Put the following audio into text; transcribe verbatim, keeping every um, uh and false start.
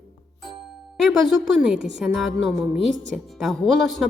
Треба зупинитися на одному місці та голосно.